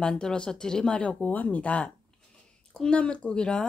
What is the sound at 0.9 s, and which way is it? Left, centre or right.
Speech, left.